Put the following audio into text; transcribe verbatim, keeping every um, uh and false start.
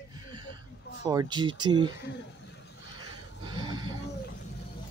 Ford G T.